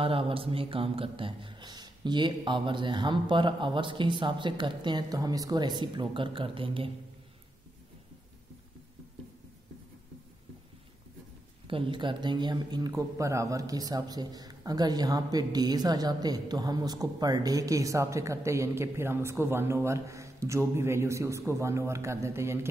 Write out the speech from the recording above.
Hours में काम करता है। ये आवर्स है, हम पर आवर्स के हिसाब से करते हैं तो हम इसको रेसिप्रोकल कर देंगे, कर देंगे हम इनको पर आवर के हिसाब से। अगर यहाँ पे डेज आ जाते तो हम उसको पर डे के हिसाब से करते, यानी कि फिर हम उसको 1 ओवर जो भी वैल्यू थी उसको 1 ओवर कर देते, यानी कि।